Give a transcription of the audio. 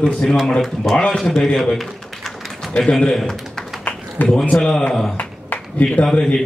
Cinema ಮಾಡಕ್ಕೆ ಬಹಳಷ್ಟು ಧೈರ್ಯ ಬೇಕು. ಯಾಕಂದ್ರೆ ಇದು ಒಂದ್ಸಲ ಹಿಟ್ ಆದ್ರೆ ಹಿಟ್.